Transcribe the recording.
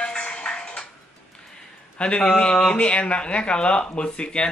Aduh, ini enaknya kalau musiknya.